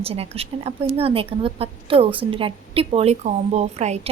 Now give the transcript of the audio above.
അഞ്ജന കൃഷ്ണൻ. അപ്പോൾ ഇന്ന് വന്നേക്കുന്നത് 10 ദിവസത്തിന്റെ ഒരു അടിപൊളി കോംബോ ഓഫറായിട്ട്.